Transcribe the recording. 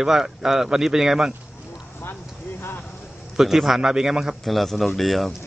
ว่าวันนี้เป็นยังไงบ้าง ฝึกที่ผ่านมาเป็นไงบ้างครับ ก็สนุกดีครับ